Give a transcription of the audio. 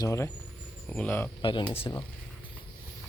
ঝড়ে ওগুলা পায়রা নিয়েছিল।